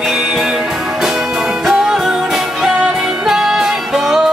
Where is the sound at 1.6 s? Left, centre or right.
Centre.